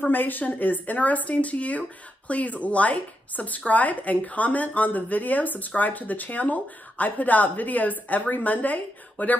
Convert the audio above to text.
Information is interesting to you, please like, subscribe, and comment on the video. Subscribe to the channel. I put out videos every Monday. Whatever